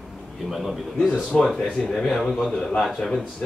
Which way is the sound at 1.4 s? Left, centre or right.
Centre.